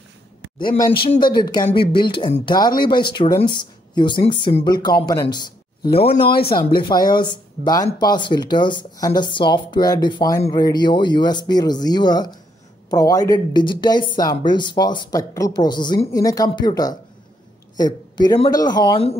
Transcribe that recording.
They mentioned that it can be built entirely by students using simple components. Low noise amplifiers, bandpass filters, and a software-defined radio USB receiver provided digitized samples for spectral processing in a computer. A pyramidal horn